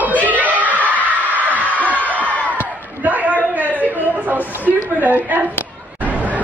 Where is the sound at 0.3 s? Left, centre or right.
Right.